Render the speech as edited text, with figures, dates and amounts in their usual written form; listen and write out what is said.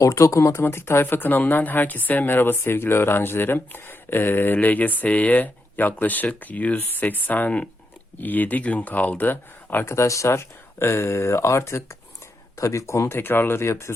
Ortaokul Matematik Tayfa kanalından herkese merhaba sevgili öğrencilerim. LGS'ye yaklaşık 187 gün kaldı. Arkadaşlar, artık tabii konu tekrarları yapıyorsunuz.